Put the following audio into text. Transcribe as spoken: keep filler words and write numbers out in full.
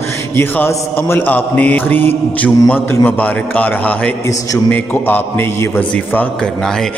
ये ख़ास अमल आपने आखिरी जुम्मतुल मुबारक आ रहा है, इस जुम्मे को आपने ये वजीफ़ा करना है।